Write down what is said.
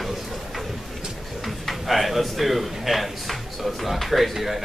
All right, let's do hands so it's not crazy right now.